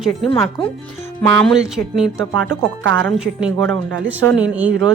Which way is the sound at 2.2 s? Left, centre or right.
Right.